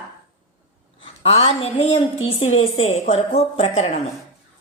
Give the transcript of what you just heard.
ఆ నిర్ణయం తీసివేసే కొరకు ప్రకరణము.